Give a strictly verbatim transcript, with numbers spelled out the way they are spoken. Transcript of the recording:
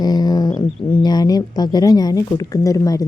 ഞാൻ പകരം ഞാൻ കൊടുക്കുന്നൊരു മരുന്ന്.